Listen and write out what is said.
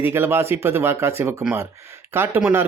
செய்திகள் வாசிப்பது வாக்கா சிவகுமார். காட்டுமன்னார்.